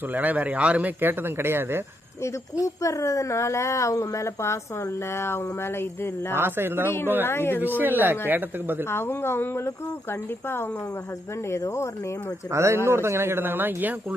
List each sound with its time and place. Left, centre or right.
0.1 s speech: right
2.6 s a woman's voice: left
6.3 s speech: right
6.8 s speech: left
7.8 s speech: right
8.9 s a woman's voice: left
12.5 s speech: right